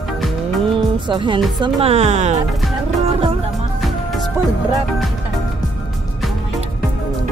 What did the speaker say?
So handsome ah. Spoiled brat. Mamaya.